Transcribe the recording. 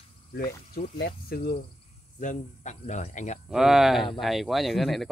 Luyện chút nét xưa dâng tặng đời anh ạ. Ôi, hay quá nhỉ, cái này.